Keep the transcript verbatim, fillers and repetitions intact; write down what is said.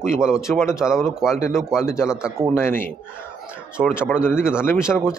ఇవాళ వచ్చిన వాళ్ళు చాలా వరకు క్వాలిటీలో క్వాలిటీ చాలా తక్కువ ఉన్నాయని సో చెప్పడం జరిగింది. ఇక ధరల విషయానికి వస్తే.